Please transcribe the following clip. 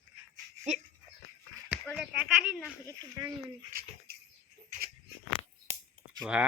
ઓલે ત્યાં કાઢી નાખું એક દાણિયાને. વાહ.